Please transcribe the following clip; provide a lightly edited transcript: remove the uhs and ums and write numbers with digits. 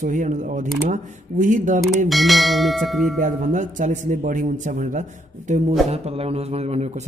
सोही अवधिमा उही दरले हुन आउने चक्रीय ब्याजभन्दा 40ले बढी हुन्छ भनेर त्यो मूलधन पत्ता लगाउनुहोस् भनेर भनेको छ।